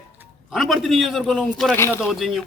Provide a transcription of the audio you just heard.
అనపర్తి నియోజకవర్గంలో ఇంకో రకంగా దౌర్జన్యం.